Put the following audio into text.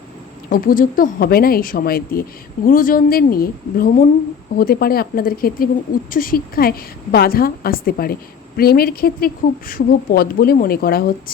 উপযুক্ত হবে না এই সময় দিয়ে। গুরুজনদের নিয়ে ভ্রমণ হতে পারে আপনাদের ক্ষেত্রে এবং উচ্চশিক্ষায় বাধা আসতে পারে। প্রেমের ক্ষেত্রে খুব শুভ পথ বলে মনে করা হচ্ছে।